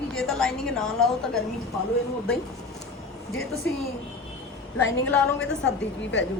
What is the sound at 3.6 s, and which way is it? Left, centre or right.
A woman's voice, centre.